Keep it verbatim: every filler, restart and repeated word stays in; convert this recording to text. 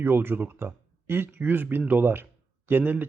Yolculukta ilk yüz bin dolar genellikle.